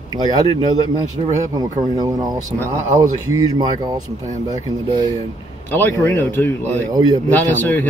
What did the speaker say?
Like, I didn't know that match had ever happened with Corino and Awesome. I was a huge Mike Awesome fan back in the day, and I like Corino too. Like, yeah, oh yeah, not necessarily.